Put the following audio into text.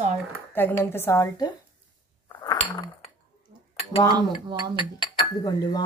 తగినంత సాల్ట్, వాము ఇదిగోండి.